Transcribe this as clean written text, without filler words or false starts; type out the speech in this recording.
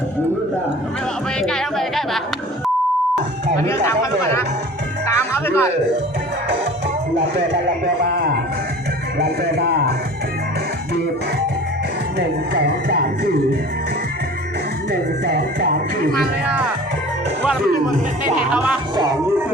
เอาไปใกล้เอาไปใกล้ไป อันนี้ตามเขาไปก่อนนะ ตามเขาไปก่อน ลำตัวมาลำตัวมา ลำตัวมา บีบ หนึ่งสองสามสี่ หนึ่งสองสามสี่ มันเลยอ่ะ ว่าเราขึ้นบนเต้นแทนเขาปะ สอง